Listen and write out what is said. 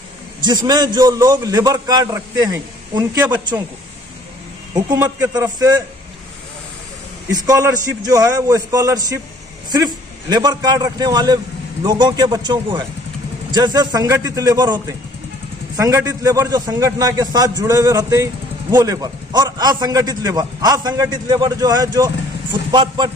जिसमें जो लोग लेबर कार्ड रखते हैं उनके बच्चों को हुकूमत के तरफ से स्कॉलरशिप जो है वो स्कॉलरशिप सिर्फ लेबर कार्ड रखने वाले लोगों के बच्चों को है। जैसे संगठित लेबर होते हैं, संगठित लेबर जो संगठना के साथ जुड़े हुए रहते हैं वो लेबर, और असंगठित लेबर जो है जो फुटपाथ पर।